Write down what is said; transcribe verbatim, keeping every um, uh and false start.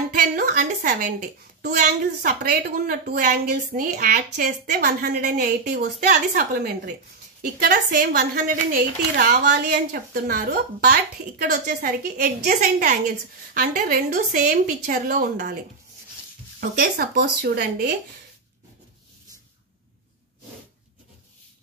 Ten and seventy two angles సపరేట్గా ఉన్న two యాంగిల్స్ని add చేస్తే one hundred and eighty వస్తే అది సప్లిమెంటరీ. ఇక్కడ same one hundred and eighty రావాలి అని చెప్తున్నారు, బట్ ఇక్కడ వచ్చేసరికి అడ్జసెంట్ యాంగిల్స్ అంటే రెండు సేమ్ పిక్చర్లో ఉండాలి. ఓకే, సపోజ్ చూడండి.